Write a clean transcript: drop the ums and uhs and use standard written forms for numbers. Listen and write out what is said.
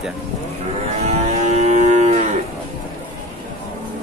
Ekan.